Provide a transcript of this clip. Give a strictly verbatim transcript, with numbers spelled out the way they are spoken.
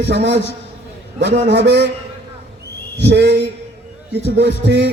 সমাজ গঠন হবে, সেই কিছু গোষ্ঠী।